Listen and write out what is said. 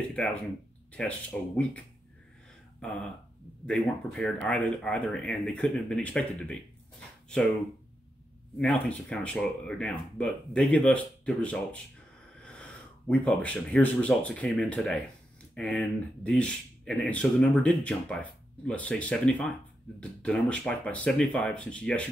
50,000 tests a week. They weren't prepared either, and they couldn't have been expected to be. So now things have kind of slowed down, but they give us the results. We publish them. Here's the results that came in today. And so the number did jump by, let's say, 75. The number spiked by 75 since yesterday.